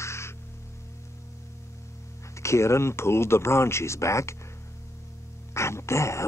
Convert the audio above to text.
Kieran pulled the branches back, and there